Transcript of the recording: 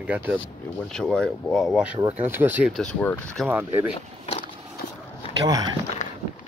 I got the windshield washer working. Let's go see if this works. Come on, baby. Come on.